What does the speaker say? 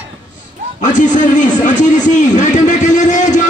अच्छी सर्विस, अच्छी receive, right hander के लिए।